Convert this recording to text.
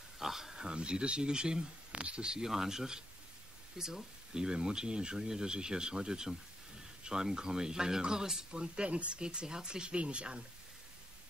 Ach, haben Sie das hier geschrieben? Ist das Ihre Handschrift? Wieso? Liebe Mutti, entschuldige, dass ich erst heute zum Schreiben komme. Meine Korrespondenz geht Sie herzlich wenig an.